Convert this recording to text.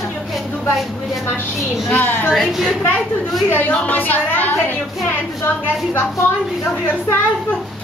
You can do by with a machine. So if you try to do it alone with your hands and you can't, don't get disappointed of yourself.